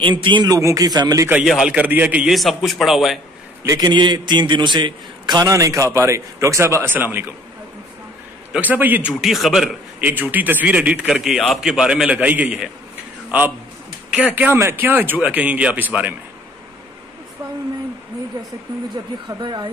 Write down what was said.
इन तीन लोगों की फैमिली का ये हाल कर दिया कि ये सब कुछ पड़ा हुआ है, लेकिन ये 3 दिनों से खाना नहीं खा पा रहे। डॉक्टर साहब, अस्सलाम वालेकुम। डॉक्टर साहब, ये झूठी खबर, एक झूठी तस्वीर एडिट करके आपके बारे में लगाई गई है, आप क्या क्या जो कहेंगे आप इस बारे में? इस बारे में मैं ये कह सकती हूँ कि जब ये खबर आई।